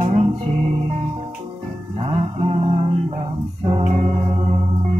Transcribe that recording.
Na·an baksa.